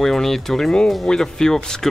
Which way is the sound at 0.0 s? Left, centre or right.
Centre.